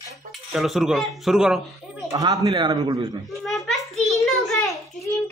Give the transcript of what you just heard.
चलो शुरू करो, शुरू करो। हाथ नहीं लगाना बिल्कुल भी उसमें। मेरे पास 3 हो गए।